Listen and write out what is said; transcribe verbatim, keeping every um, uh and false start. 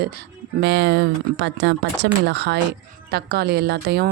மே பச்சை பச்சை மிளகாய், தக்காளி எல்லாத்தையும்.